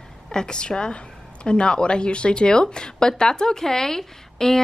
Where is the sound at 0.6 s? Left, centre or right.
Left.